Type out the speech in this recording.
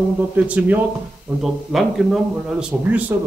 Dort dezimiert und dort Land genommen und alles verwüstet.